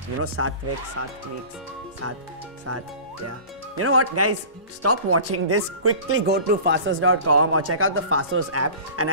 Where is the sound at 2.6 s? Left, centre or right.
Right.